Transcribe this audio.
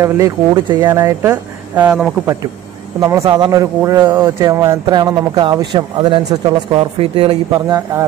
ലെവലിൽ കൂട് ചെയ്യാനായിട്ട് നമുക്ക് പറ്റും. ഇപ്പം നമ്മൾ സാധാരണ ഒരു കൂട് ചെയ്യാൻ എത്രയാണോ നമുക്ക് ആവശ്യം അതിനനുസരിച്ചുള്ള സ്ക്വയർ ഫീറ്റുകൾ ഈ പറഞ്ഞ